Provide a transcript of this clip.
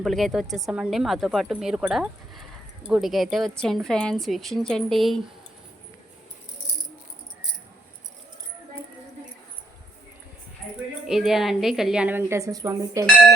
టెంపుల్కి అయితే వచ్చేసామండి. మాతో పాటు మీరు కూడా గుడికి అయితే వచ్చేయండి ఫ్రెండ్స్, వీక్షించండి. ఇదేనండి కళ్యాణ వెంకటేశ్వర స్వామి టెంపుల్.